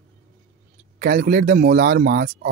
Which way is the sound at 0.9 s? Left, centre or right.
Right.